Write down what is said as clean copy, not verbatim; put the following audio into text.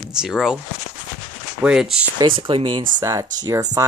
0, which basically means that your